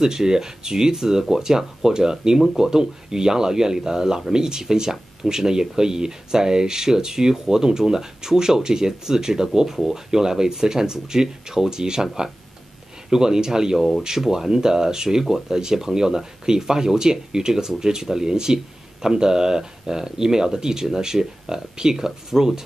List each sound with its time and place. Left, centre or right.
0.0 s speech: right
13.1 s speech: centre